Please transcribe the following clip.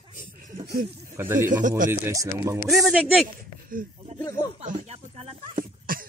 Kadali manghuli guys ng bangus. Dili ba, Dik, Dik?